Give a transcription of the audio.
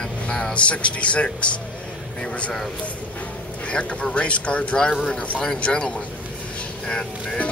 In '66. He was a heck of a race car driver and a fine gentleman. And